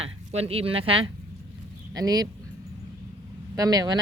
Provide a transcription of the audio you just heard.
กวนอิมนะคะ อันนี้ ป้าแมวก็